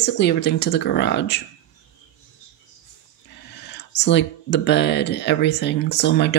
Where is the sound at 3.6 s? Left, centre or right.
Centre.